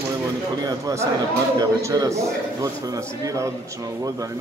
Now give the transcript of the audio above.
Evo, Nikolina, tvoja sjajna partija večeras, dvocifrena si bila odlično u odbrani.